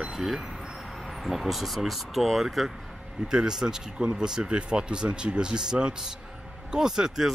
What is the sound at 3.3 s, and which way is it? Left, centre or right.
Speech, centre.